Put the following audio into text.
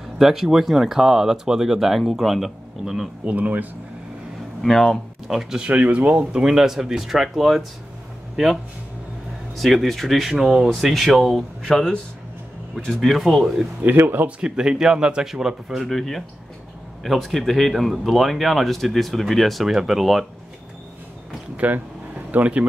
They're actually working on a car, that's why they got the angle grinder, all the noise. Now, I'll just show you as well, the windows have these track glides here. So you got these traditional seashell shutters, which is beautiful. It helps keep the heat down. That's actually what I prefer to do here. It helps keep the heat and the lighting down. I just did this for the video so we have better light. Okay, don't want to keep